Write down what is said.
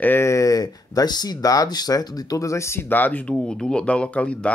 das cidades, certo? De todas as cidades da localidade.